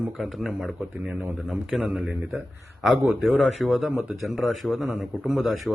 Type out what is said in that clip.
ಮುಖಾಂತರನೇ ಮಾಡ್ಕೋತೀನಿ ಅನ್ನೋ ಒಂದು ನಂಬಿಕೆ ನನ್ನಲ್ಲಿ ಏನಿದೆ. ಹಾಗೂ ದೇವರ ಆಶೀರ್ವಾದ ಮತ್ತು ಜನರ ಆಶೀರ್ವಾದ, ನನ್ನ ಕುಟುಂಬದ ಆಶೀರ್ವಾದ.